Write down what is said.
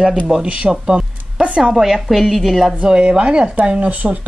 Body Shop. Passiamo poi a quelli della Zoeva. In realtà io ne ho soltanto